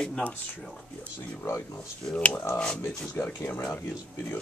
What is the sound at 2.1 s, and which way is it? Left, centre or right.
Speech, left.